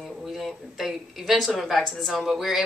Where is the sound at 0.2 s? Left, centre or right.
Centre.